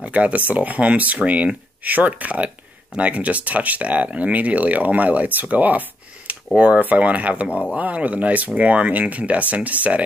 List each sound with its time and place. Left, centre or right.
0.0 s speech: right
6.5 s speech: right